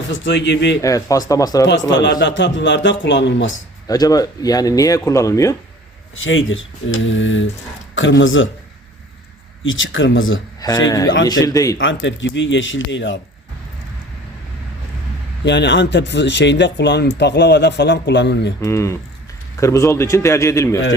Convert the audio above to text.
Fıstığı gibi Evet, pasta masalarda kullanılmaz. Pastalarda, tatlılarda kullanılmaz. Acaba yani niye kullanılmıyor? Şeydir. Kırmızı. İçi kırmızı. He, şey gibi Antep, yeşil değil. Antep gibi yeşil değil abi. Yani Antep şeyinde kullanılmıyor. Baklavada falan kullanılmıyor. Kırmızı olduğu için tercih edilmiyor. Evet.